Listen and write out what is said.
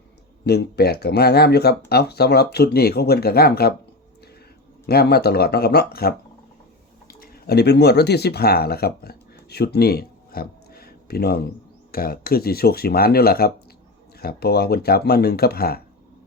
18ก็มางามอยู่ครับ เอาสำหรับชุดนี้ของเพิ่นก็งามครับ งามมาตลอดเนาะครับเนาะครับ อันนี้เป็นงวดวันที่15แล้วครับ ชุดนี้ครับ พี่น้องก็คือสิโชคสิหมานอยู่ล่ะครับ ครับ เพราะว่าเพิ่นจับมา1กับ5